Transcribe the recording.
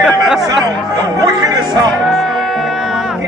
Sound, the wickedest sound.